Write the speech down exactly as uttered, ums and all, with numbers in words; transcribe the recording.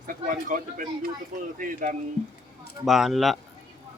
สักวันเขาจะเป็นยูทูบเบอร์ที่ดัง บานละ